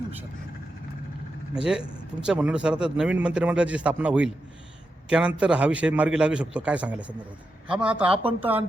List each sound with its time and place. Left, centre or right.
1.5 s speech: centre
8.1 s speech: right
8.4 s speech: centre